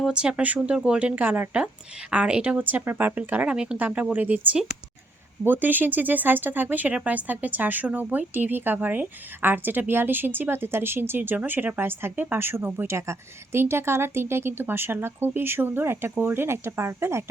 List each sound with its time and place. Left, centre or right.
0.1 s speech: centre; by 1.5 s right
1.5 s speech: centre
3.5 s speech: centre
5.4 s speech: right
13.0 s speech: right